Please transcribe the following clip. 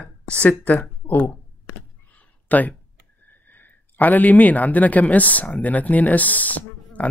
6 O. طيب على اليمين عندنا كام S؟ عندنا 2 S.